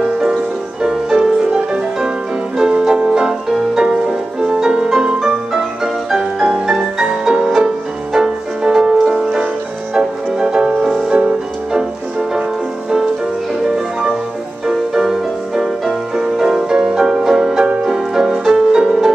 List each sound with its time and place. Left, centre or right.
0.0 s music: centre
2.5 s music: centre
14.7 s music: centre